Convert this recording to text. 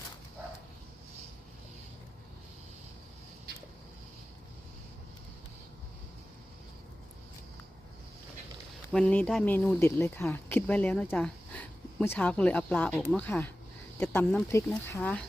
วันนี้ได้เมนูเด็ดเลยค่ะ คิดไว้แล้วนะจ๊ะ เมื่อเช้าก็เลยเอาปลาออกเนาะค่ะ จะตำน้ำพริกนะคะ